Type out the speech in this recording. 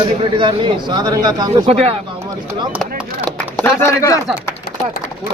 రెడ్డి గారిని సాదరంగా కాంగ్రెస్ పార్టీలోకి ఆహ్వానిస్తున్నాం.